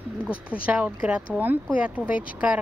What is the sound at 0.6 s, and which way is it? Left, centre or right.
A woman's voice, centre.